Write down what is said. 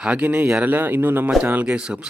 ಹಾಗೆಯೇ ಯಾರೆಲ್ಲ ಇನ್ನೂ ನಮ್ಮ ಚಾನಲ್ಗೆ.